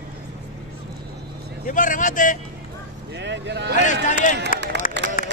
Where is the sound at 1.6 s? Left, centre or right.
Left.